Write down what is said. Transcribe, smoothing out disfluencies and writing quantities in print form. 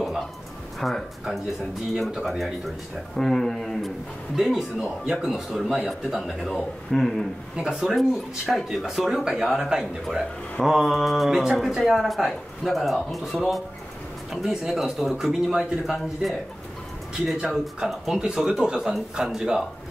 うな感じですね。DM とかでやり取りして。デニスのヤクのストール前やってたんだけど、なんかそれに近いというか、それよりか柔らかいんで、これめちゃくちゃ柔らかい。だから本当そのデニスのヤクのストールを首に巻いてる感じで着れちゃうかな。本当に袖通した感じが。